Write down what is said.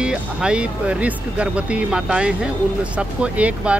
High risk गर्भवती माताएं हैं उन सबको एक बार।